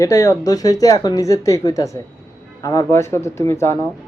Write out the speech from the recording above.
এটাই অদোষ হয়েছে, এখন নিজের থেকেই কইতাছে আমার বয়স কত তুমি জানো।